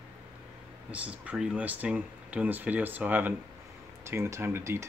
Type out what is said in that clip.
This is pre-listing, doing this video, so I haven't taken the time to detail.